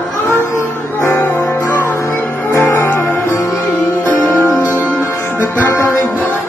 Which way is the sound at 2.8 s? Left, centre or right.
Left.